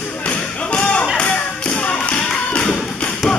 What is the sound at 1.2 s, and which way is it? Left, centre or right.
Tap, left.